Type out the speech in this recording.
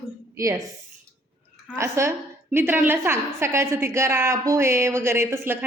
Yes, असं मित्रांना सांग, सकाळचं ती गरा पोहे वगैरे तसलं.